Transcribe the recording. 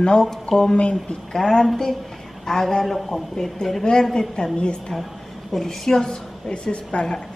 No comen picante, hágalo con pepper verde, también está delicioso. Ese es para.